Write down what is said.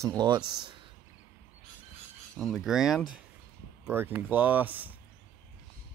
Lights on the ground, broken glass.